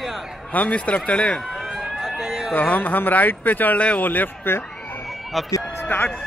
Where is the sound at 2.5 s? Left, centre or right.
Left.